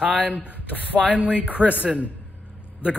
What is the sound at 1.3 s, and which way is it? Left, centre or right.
Speech, right.